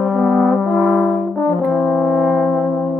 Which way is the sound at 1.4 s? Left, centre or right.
Centre.